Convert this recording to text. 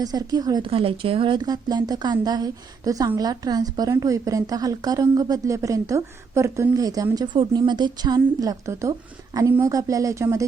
सारखी हळद घालायची आहे. हळद घातल्यानंतर कांदा आहे तो चांगला ट्रान्सपरंट होईपर्यंत, हलका रंग बदलेपर्यंत परतून घ्यायचा, म्हणजे फोडणीमध्ये छान लागतो तो. आणि मग आपल्याला याच्यामध्ये